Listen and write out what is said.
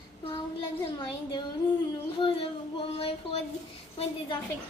Mo la demann de nou, mo dezinfekte.